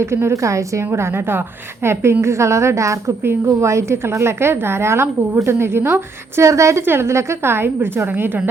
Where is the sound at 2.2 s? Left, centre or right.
Right.